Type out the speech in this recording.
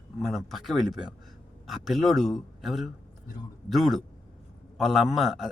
మనం పక్క వెళ్ళిపోయాం. ఆ పిల్లోడు ఎవరు? ధ్రువుడు. వాళ్ళ అమ్మ.